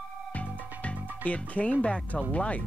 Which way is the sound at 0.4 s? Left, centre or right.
Left.